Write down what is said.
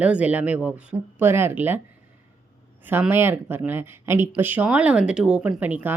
Colours எல்லாமே சூப்பராக இருக்குல்ல, செம்மையாக இருக்குது பாருங்களேன். அண்ட் இப்போ ஷாலை வந்துட்டு ஓப்பன் பண்ணி.